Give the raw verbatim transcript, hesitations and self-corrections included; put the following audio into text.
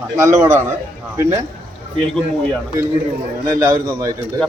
നല്ല പടമാണ്. പിന്നെ ഫീൽ ഗുഡ് മൂവിയാണ്. Feel good movie ആണ്. എല്ലാവരും നന്നായിട്ടുണ്ട്.